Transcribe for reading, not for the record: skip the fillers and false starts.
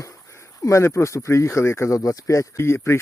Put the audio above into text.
У мене просто приїхали, я казав, 25, і прийшли.